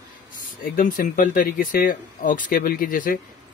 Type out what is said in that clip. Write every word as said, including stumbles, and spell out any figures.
एकदम सिंपल तरीके से ऑक्स केबल की जैसे।